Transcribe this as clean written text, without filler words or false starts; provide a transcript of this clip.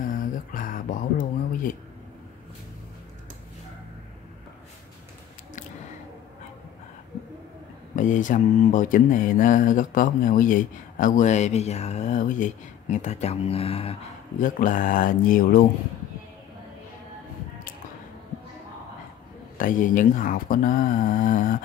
Rất là bổ luôn á quý vị. Bởi vì sâm bồ chính này nó rất tốt nha quý vị. Ở quê bây giờ quý vị, người ta trồng rất là nhiều luôn. Tại vì những hộp của nó.